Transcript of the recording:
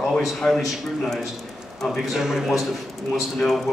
Always highly scrutinized because everybody wants to know.